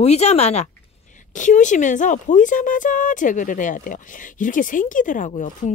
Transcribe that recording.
보이자마자 키우시면서 보이자마자 제거를 해야 돼요. 이렇게 생기더라고요.